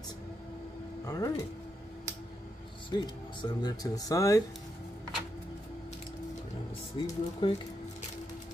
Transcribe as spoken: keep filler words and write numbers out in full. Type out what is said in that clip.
All right. Sweet. I'll set them there to the side. Grab the sleeve real quick.